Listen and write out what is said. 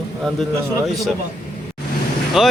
Andun lang. Ayos ah.